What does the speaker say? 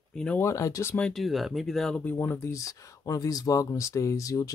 You know what? I just might do that. Maybe that'll be one of these Vlogmas days.